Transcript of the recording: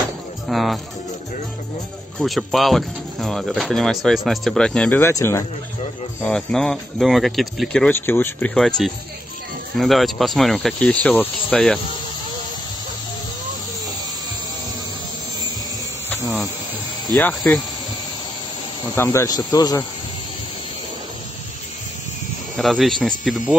Вот. Куча палок. Вот, я так понимаю, свои снасти брать не обязательно. Вот, но, думаю, какие-то пликерочки лучше прихватить. Ну, давайте посмотрим, какие еще лодки стоят. Вот. Яхты. Вот там дальше тоже. Различные спидботы.